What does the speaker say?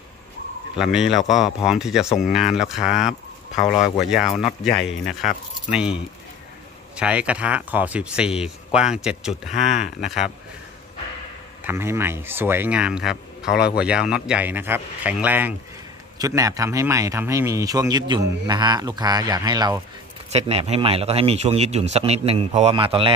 ลำนี้เราก็พร้อมที่จะส่งงานแล้วครับเพลาลอยหัวยาวน็อตใหญ่นะครับนี่ ใช้กระทะขอบ 14 กว้าง 7.5 นะครับ ทำให้ใหม่สวยงามครับเพลาลอยหัวยาวน็อตใหญ่นะครับแข็งแรง ชุดแหนบทำให้ใหม่ทำให้มีช่วงยืดหยุ่นนะฮะลูกค้าอยากให้เราเซ็ตแหนบให้ใหม่แล้วก็ให้มีช่วงยืดหยุ่นสักนิดนึงเพราะว่ามาตอนแรก